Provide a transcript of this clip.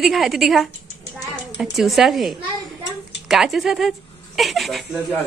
दिखा, एती दिखा। चूसत हे। का चूसत हस?